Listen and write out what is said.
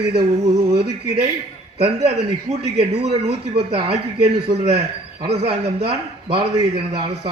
ஒதுக்கீடை தந்து அதை நீ கூட்டிக்க 100 110 ஆக்கிக்கன்னு சொல்கிற அரசாங்கம் தான் பாரதிய ஜனதா அரசாங்கம்.